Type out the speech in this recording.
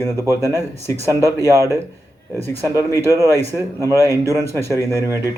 അതുപോലെ തന്നെ 600 yard 600 metre race നമ്മളെ എൻഡ്യൂറൻസ് മെഷർ ചെയ്യുന്നതിന് വേണ്ടിയിട്ട്.